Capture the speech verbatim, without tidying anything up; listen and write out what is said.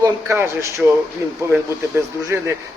Вам каже, що він повинен бути без дружини.